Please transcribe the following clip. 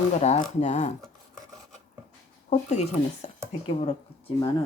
거라 그냥 포뜨기 전에 싹 벗겨버렸지만은.